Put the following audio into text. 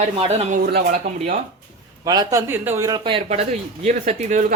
மாதிரி மாடை நம்ம ஊரில் வளர்க்க முடியும். வளர்த்தா வந்து எந்த உயிரிழப்பும் ஏற்படாது. ஈரசக்தி இதுகளுக்கு.